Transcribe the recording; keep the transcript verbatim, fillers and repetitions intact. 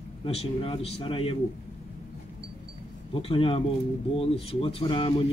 Našem gradu Sarajevu poklanjamo ovu bolnicu, otvaramo.